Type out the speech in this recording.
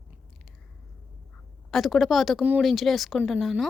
అది కూడా పావుతక్కువ 3 ఇంచులు వేసుకుంటున్నాను.